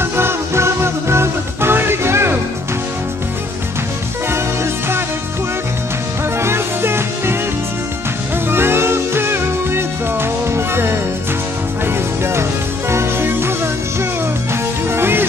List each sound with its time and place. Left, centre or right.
0.0 s music: right
6.4 s music: right
8.5 s music: right
12.9 s music: right
14.9 s music: right